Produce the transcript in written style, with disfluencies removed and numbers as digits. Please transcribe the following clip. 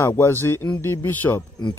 Na-agwazi ndị bishọp.